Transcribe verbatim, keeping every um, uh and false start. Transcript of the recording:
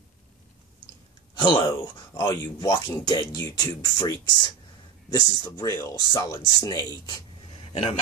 Hello, all you Walking Dead YouTube freaks. This is the real Solid Snake, and I'm